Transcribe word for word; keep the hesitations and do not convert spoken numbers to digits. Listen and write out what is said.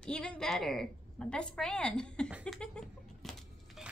Even better. My best friend.